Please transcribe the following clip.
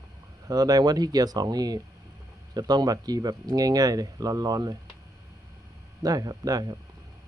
แสดงว่าที่เกียร์2นี่ จะต้องบักกีแบบง่ายๆเลย ร้อนๆเลย ได้ครับได้ครับ